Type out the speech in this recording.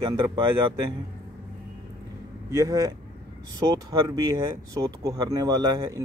के अंदर पाए जाते हैं। यह शोथहर भी है, शोथ को हरने वाला है।